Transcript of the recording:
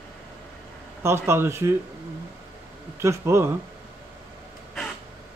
Passe par-dessus. Touche pas, hein.